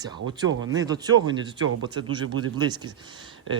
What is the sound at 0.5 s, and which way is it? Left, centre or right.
Speech, right.